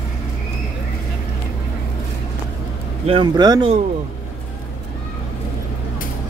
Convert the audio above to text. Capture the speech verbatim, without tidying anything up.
Lembrando.